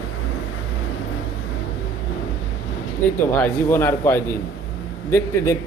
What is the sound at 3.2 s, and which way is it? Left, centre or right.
A man's voice, centre.